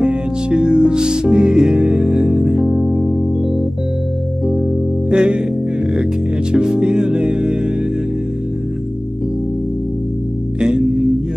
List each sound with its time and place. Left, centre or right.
0.0 s music: right
5.1 s music: right
6.5 s music: right